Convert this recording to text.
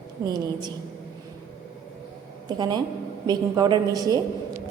নিয়ে নিয়েছি। এখানে বেকিং পাউডার মিশিয়ে।